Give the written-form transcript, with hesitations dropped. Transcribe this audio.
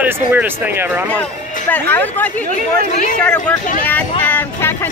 That is the weirdest thing ever. I'm on. But I was going through divorce when you started working at Cat Country.